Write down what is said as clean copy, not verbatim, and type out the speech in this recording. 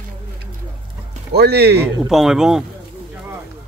Olhe! O pão é bom?